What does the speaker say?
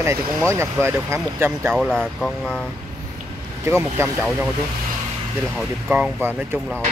Cái này thì cũng mới nhập về được khoảng 100 chậu là con chỉ có 100 chậu nha cô chú. Đây là hồ điệp con và nói chung là hồ.